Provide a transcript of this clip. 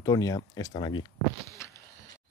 Letonia están aquí.